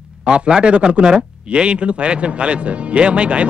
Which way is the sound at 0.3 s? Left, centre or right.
Right.